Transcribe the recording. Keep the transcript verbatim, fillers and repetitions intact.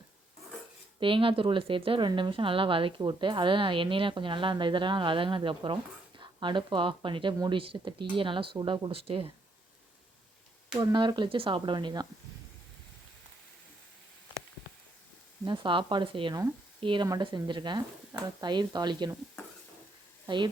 தேங்காய் துருவலை சேர்த்து ரெண்டு நிமிஷம் நல்லா வதக்கி விட்டு அதை எண்ணெயில் கொஞ்சம் நல்லா அந்த இதெல்லாம் வதங்கினதுக்கப்புறம் அடுப்பு ஆஃப் பண்ணிவிட்டு மூடி வச்சுட்டு டீயை நல்லா சூடாக குடிச்சிட்டு ஒன் ஹவர் கழித்து சாப்பிட வேண்டியதுதான். இன்னும் சாப்பாடு செய்யணும். கீரை மட்டும் செஞ்சுருக்கேன். அப்புறம் தயிர் தாளிக்கணும். தயிர்.